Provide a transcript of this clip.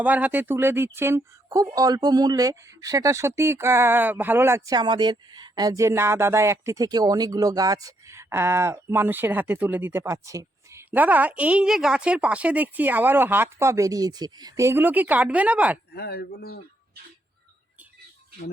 সবার হাতে তুলে দিচ্ছেন খুব অল্প মূল্যে, সেটা সত্যি ভালো লাগছে আমাদের, যে না দাদা একটি থেকে অনেকগুলো গাছ মানুষের হাতে তুলে দিতে পারছে। দাদা, এই যে গাছের পাশে দেখছি আবারও হাত পা বেরিয়েছে, তো এগুলো কি কাটবেন আবার? হ্যাঁ, এগুলো।